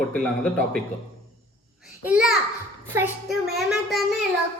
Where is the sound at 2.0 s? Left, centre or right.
Centre.